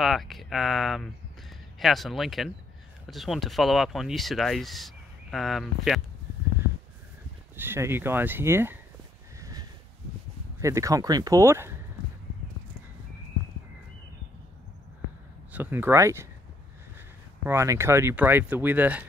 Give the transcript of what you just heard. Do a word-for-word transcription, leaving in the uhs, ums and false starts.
Park um, house in Lincoln. I just wanted to follow up on yesterday's um, just show you guys here. I've had the concrete poured. It's looking great. Ryan and Cody braved the weather.